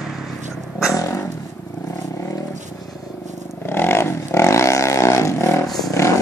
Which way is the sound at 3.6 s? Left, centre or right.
Left.